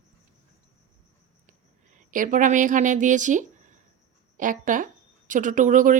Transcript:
এরপর আমি এখানে দিয়েছি একটা ছোট টুকরো করে।